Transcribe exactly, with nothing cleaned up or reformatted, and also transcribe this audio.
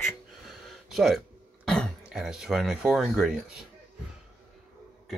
So, and it's only four ingredients.